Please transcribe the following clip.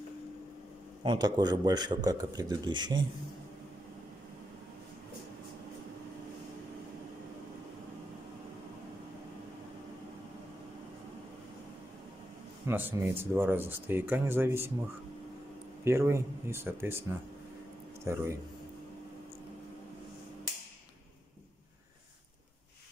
Он такой же большой, как и предыдущий. У нас имеется два разных стояка независимых. Первый и, соответственно, второй.